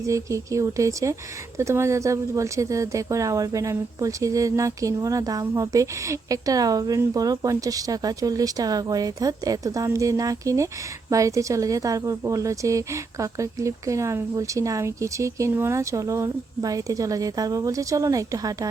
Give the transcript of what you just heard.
যে কী কী উঠেছে। তো তোমার দাদা বলছে যে দেখো রাবার ব্যান্ড। আমি বলছি যে না কিনবো না, দাম হবে একটা রাবার ব্যান্ড বড় 50 টাকা 40 টাকা করে, ধর এত দাম দিয়ে না কিনে বাড়িতে চলে যায়। তারপর বললো যে কাকার ক্লিপ কেন, আমি বলছি না আমি কিছুই কিনবো না, চলো বাড়িতে চলে যাই। তারপর বলছে চলো না একটু হাঁটা।